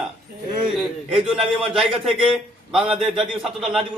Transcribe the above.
এই জন্য আমি আমার জায়গা থেকে বাংলাদেশ জাতীয় ছাত্রদল নাজিরপুর।